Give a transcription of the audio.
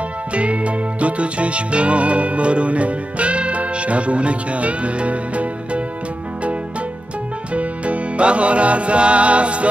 دوتا چشمام بارونه شبونه کرده. بهار از دست.